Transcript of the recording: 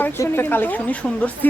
প্রত্যেকটা কালেকশনই সুন্দর।